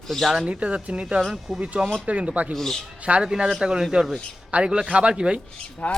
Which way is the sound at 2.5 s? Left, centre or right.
Centre.